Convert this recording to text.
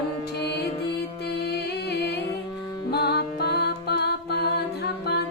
কণ্ঠে দিতে মা পা পা পা ধা পা।